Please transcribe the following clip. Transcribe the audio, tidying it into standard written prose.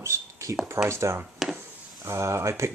Keep the price down. I picked